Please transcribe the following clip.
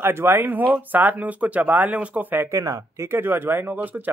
अजवाइन हो साथ में उसको चबा लें, उसको फेंके ना, ठीक है। जो अजवाइन होगा उसको।